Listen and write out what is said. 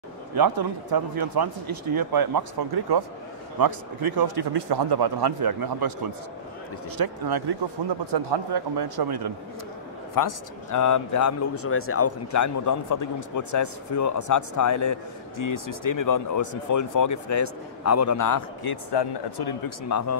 Jagdhund 2024, ich stehe hier bei Max von Krieghoff. Max, Krieghoff steht für mich für Handarbeit und Handwerk, ne? Handwerkskunst. Richtig. Steckt in einer Krieghoff 100% Handwerk und Made in Germany drin? Fast. Wir haben logischerweise auch einen kleinen modernen Fertigungsprozess für Ersatzteile. Die Systeme werden aus dem Vollen vorgefräst, aber danach geht es dann zu den Büchsenmachern.